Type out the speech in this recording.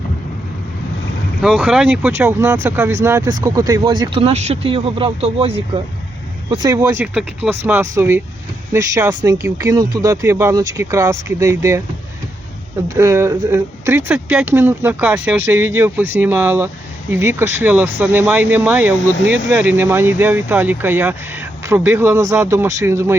А охранник почав гнатися, каже: "Ви знаєте, скільки той возик, то нащо ти його брав, то возика?" Оцей возик такий пластмасовий, нещасненький, вкинув туди ті баночки краски, де йде. 35 минут на касі, я вже відео познімала. І викашлялася, немає, немає, в одні двері, немає ніде Віталіка. Я пробігла назад до машини, думаю,